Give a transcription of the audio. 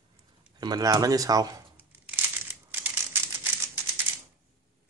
Thì mình làm nó như sau.